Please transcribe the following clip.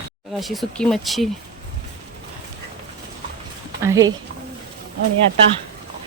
अशी सुकी मच्छी आहे आणि आता.